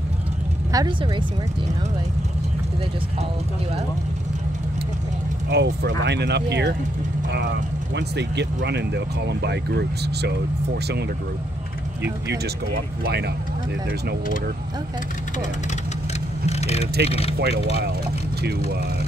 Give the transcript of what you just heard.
How does the racing work? Do you know? Like, do they just call you out? Oh, for lining up here? Once they get running, they'll call them by groups. So four-cylinder group, you just go up, line up. Okay. There's no order. Okay, cool. And it'll take them quite a while to